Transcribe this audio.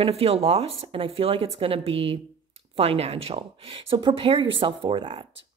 Going to feel loss, and I feel like it's going to be financial. So prepare yourself for that.